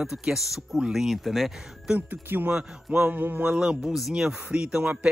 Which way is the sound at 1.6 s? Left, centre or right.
Centre.